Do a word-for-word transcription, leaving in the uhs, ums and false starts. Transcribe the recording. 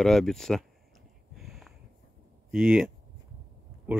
Рабица. И